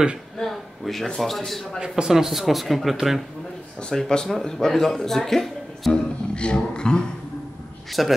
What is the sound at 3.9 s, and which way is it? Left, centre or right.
A man's voice, centre.